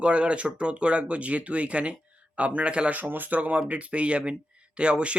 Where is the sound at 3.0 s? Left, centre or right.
Right.